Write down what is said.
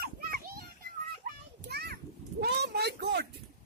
Oh my God!